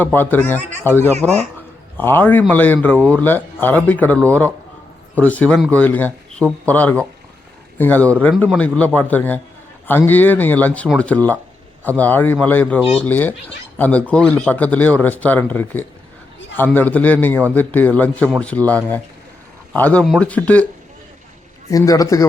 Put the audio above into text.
பார்த்துருங்க. அதுக்கப்புறம் ஆழிமலை என்ற ஊரில் அரபிக்கடல் ஓரம் ஒரு சிவன் கோயிலுங்க, சூப்பராக இருக்கும். நீங்கள் அதை ஒரு 2 மணிக்குள்ளே பார்த்துருங்க. அங்கேயே நீங்கள் லஞ்ச் முடிச்சிடலாம். அந்த ஆழிமலை என்ற ஊர்லேயே அந்த கோவில் பக்கத்துலேயே ஒரு ரெஸ்டாரண்ட் இருக்குது. அந்த இடத்துலையே நீங்கள் வந்து லஞ்சை முடிச்சிடலாங்க. அதை முடிச்சுட்டு இந்த இடத்துக்கு.